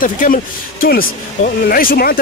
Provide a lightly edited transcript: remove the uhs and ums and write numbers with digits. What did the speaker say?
في كامل تونس. نعيشوا معناتها.